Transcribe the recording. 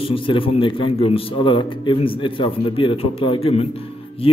Telefonun ekran görüntüsü alarak evinizin etrafında bir yere toprağa gömün.